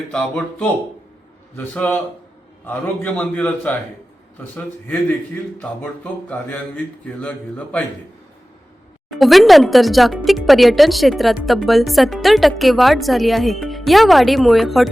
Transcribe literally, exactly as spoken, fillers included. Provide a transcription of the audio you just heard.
ताबडतोब जसं आरोग्य मंदिराचं आहे, तसंच हे देखील ताबडतोब कार्यान्वित केलं गेलं पाहिजे. कोविडनंतर जागतिक पर्यटन क्षेत्रात तब्बल सत्तर टक्के वाढ झाली आहे. या वाढीमुळे.